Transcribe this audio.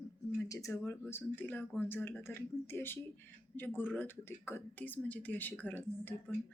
म्हणजे जवळ बसून तिला गोंजारलं तरी पण ती अशी म्हणजे गुर्रत होती. कधीच म्हणजे ती अशी करत नव्हती, पण.